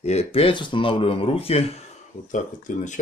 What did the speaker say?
И опять устанавливаем руки вот так вот тыльной частью.